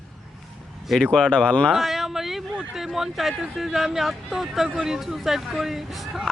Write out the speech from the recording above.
এটি করাটা ভালো না। ভাই, আমার এই মুহূর্তে মন চাইতেছে যে আমি আত্মহত্যা করি, সুসাইড করি।